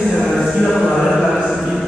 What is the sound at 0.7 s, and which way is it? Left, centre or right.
Mantra, centre.